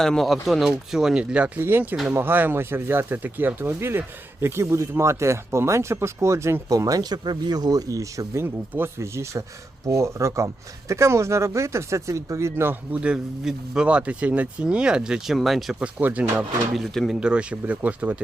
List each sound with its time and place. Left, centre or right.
0.0 s speech: centre
1.5 s speech: right
6.7 s speech: right
12.9 s speech: centre
15.8 s speech: right
16.4 s speech: centre
17.2 s speech: centre